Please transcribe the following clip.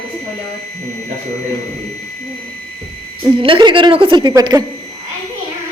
ठेवल्यावर. जास्त नाही होती. नखरे करू नको, चल पी पटकन.